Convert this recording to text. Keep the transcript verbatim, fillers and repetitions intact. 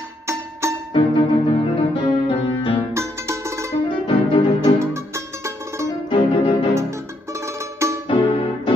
(no speech)